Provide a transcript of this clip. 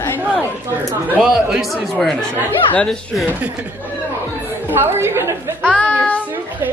Well, at least he's wearing a shirt. Yeah. That is true. How are you going to fit this in your suitcase?